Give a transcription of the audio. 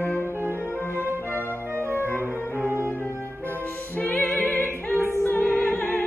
Schickes.